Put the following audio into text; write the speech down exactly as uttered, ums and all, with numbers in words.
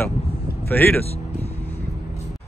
Fajitas.